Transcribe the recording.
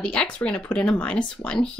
The x, we're going to put in a minus 1 here.